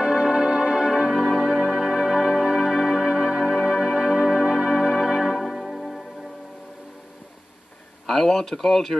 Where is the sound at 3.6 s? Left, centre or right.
Centre.